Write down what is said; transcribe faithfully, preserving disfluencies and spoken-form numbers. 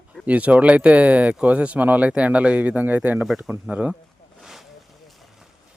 ఈ చోట్ల అయితే కోసేసి మన వాళ్ళు అయితే ఎండలో ఈ విధంగా అయితే ఎండబెట్టుకుంటున్నారు.